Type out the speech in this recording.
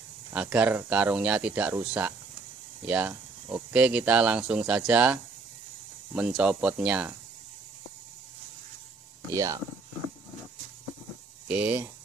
agar karungnya tidak rusak ya. Oke, kita langsung saja mencopotnya ya. Oke.